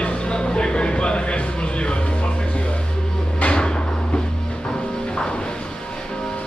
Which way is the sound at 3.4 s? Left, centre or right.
Left.